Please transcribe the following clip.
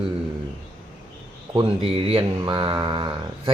คนที่เรียนมาใส